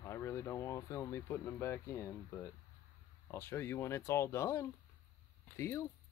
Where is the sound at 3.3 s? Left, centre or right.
Centre.